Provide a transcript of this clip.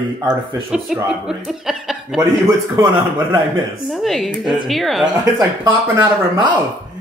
Artificial strawberry. What's going on? What did I miss? Nothing. You can just hear them. It's like popping out of her mouth.